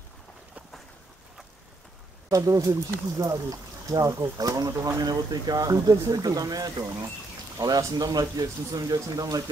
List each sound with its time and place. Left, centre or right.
2.2 s speech: right